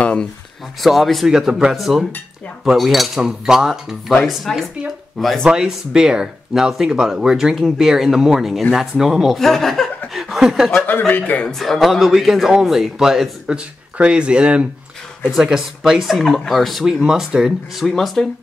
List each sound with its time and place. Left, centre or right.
0.0 s a sound: left
0.7 s a man's voice: centre
9.4 s a man's voice: centre
10.1 s chuckle: centre
10.9 s a man's voice: left
11.4 s a man's voice: centre
14.0 s speech: centre
15.2 s a man's voice: centre
16.8 s speech: centre
17.8 s a man's voice: centre